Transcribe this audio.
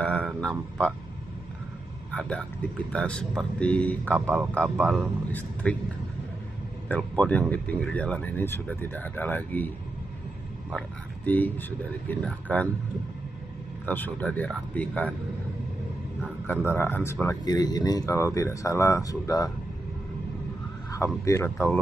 Nampak ada aktivitas seperti kapal-kapal listrik, telepon yang di pinggir jalan ini sudah tidak ada lagi, berarti sudah dipindahkan atau sudah dirapikan. Nah, kendaraan sebelah kiri ini kalau tidak salah sudah hampir atau